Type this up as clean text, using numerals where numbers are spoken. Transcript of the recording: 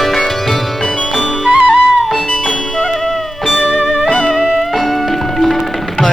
(no speech)